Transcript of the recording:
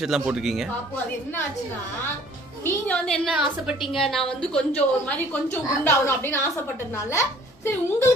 ஷர்ட்லாம் போட்டிருக்கீங்க. பாப்பு, அது என்ன ஆச்சுன்னா, நீங்க வந்து என்ன ஆசைப்பட்டீங்க, நான் வந்து கொஞ்சம் ஒரு மாதிரி கொஞ்சம் குண்டாகணும் அப்படின்னு ஆசைப்பட்டதுனால சரி உங்களுக்கு.